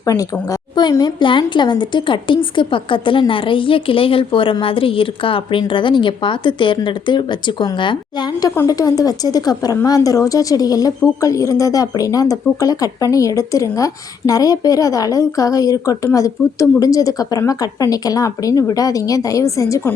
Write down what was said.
பண்ணிக்கோங்க. எப்போயுமே பிளான்ட்டில் வந்துட்டு கட்டிங்ஸ்க்கு பக்கத்தில் நிறைய கிளைகள் போகிற மாதிரி இருக்கா அப்படின்றத நீங்கள் பார்த்து தேர்ந்தெடுத்து வச்சுக்கோங்க. பிளான்ட்டை கொண்டுட்டு வந்து வச்சதுக்கப்புறமா அந்த ரோஜா செடிகளில் பூக்கள் இருந்தது அப்படின்னா அந்த பூக்களை கட் பண்ணி எடுத்துருங்க. நிறைய பேர் அது அழகுக்காக இருக்கட்டும், அது பூத்து முடிஞ்சதுக்கப்புறமா கட் பண்ணிக்கலாம் அப்படின்னு விடாதீங்க. தயவு செஞ்சு.